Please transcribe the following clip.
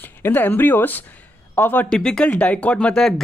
In the embryos of a typical dicot ಮತ್ತು.